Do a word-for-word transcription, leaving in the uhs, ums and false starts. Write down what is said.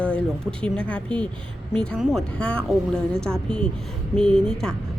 ยหลวงปู่ทิมนะคะพี่มีทั้งหมด ห้า องค์เลยนะจ๊ะพี่มีนี่จ้ะ